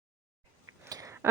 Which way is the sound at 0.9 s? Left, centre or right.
Right.